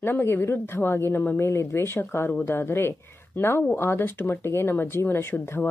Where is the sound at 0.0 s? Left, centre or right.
Left.